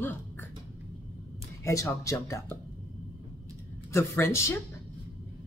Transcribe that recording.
Look. Hedgehog jumped up. The friendship?